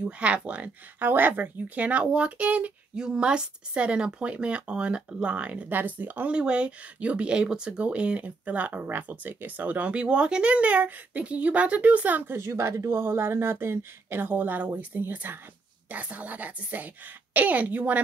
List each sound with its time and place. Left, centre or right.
0.2 s speech: right
0.9 s speech: right
3.0 s speech: centre
5.7 s a woman's voice: right
6.3 s speech: centre
12.4 s a woman's voice: right